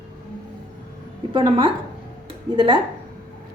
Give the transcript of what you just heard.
இப்போ நம்ம இதில்